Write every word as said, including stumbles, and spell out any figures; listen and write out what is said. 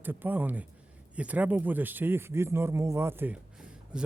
Пагони, і треба буде ще їх віднормувати.